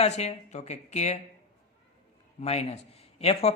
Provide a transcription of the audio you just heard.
છે? તો કે કે minus F of.